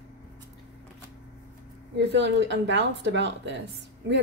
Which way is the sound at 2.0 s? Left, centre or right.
Right.